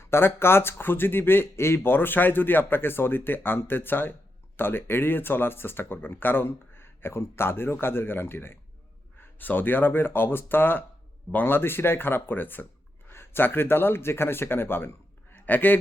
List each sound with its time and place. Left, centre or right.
0.0 s speech: left